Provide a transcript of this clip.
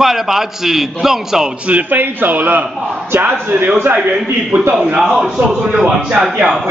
快的把纸弄走，纸飞走了，夹子留在原地不动，然后受众就往下掉。